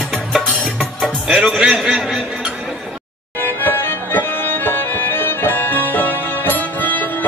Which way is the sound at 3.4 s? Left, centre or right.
Left.